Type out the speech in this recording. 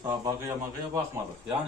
Daha bakıya makıya bakmadık. Yani.